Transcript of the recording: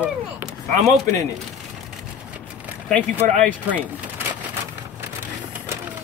I'm opening it. Thank you for the ice cream.